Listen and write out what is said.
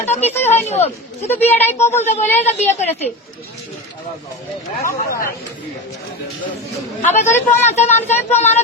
তো কিছুই হয়নি ওর, শুধু বিয়েটাই কবুল বলে বিয়ে করেছে। আবার যদি প্রমাণ চাই মানুষ, আমি প্রমাণও।